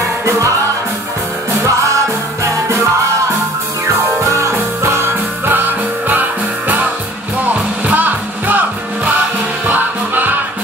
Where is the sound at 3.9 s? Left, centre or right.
Right.